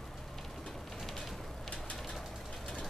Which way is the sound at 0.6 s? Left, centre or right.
Centre.